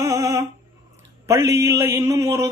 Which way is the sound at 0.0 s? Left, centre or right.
Centre.